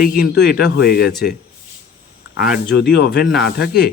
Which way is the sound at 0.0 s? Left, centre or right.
Left.